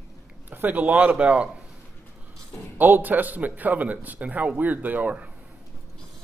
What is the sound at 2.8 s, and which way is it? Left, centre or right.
A man's voice, right.